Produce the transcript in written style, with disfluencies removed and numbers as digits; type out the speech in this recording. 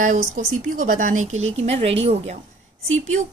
है उसको सीपीयू को बताने के लिए कि मैं रेडी हो गया हूँ। सीपीयू।